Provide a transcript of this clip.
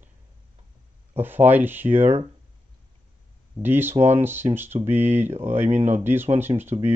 A file here. This one seems to be, I mean, no, this one seems to be